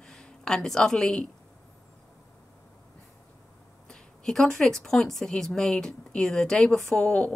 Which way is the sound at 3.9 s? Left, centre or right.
Centre.